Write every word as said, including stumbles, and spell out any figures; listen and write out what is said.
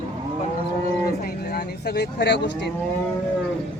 पन्नास हजार रुपये सांगितले आणि सगळे खऱ्या गोष्टी आहेत.